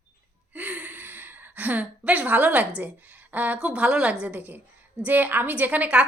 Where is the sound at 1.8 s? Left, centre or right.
Right.